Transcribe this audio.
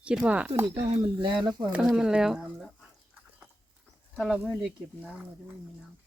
คิดว่า ตัวนี้ต้องให้มันแล้วแล้วก็ ต้องให้มันแล้ว เก็บน้ำแล้ว ถ้าเราไม่ได้เก็บน้ำเราจะไม่มีน้ำ